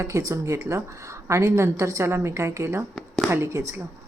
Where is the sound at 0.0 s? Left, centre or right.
Right.